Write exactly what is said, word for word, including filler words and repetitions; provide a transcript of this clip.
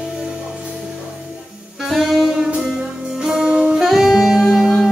(no speech)